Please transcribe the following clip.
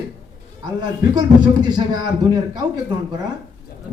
আল্লাহর বিকল্প শক্তি হিসাবে আর দুনিয়ার কাউকে গ্রহণ করা।